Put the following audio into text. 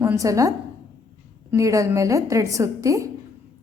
ಒಂದು ಸಲ ನೀಡಲ್ ಮೇಲೆ ಥ್ರೆಡ್ ಸುತ್ತಿ.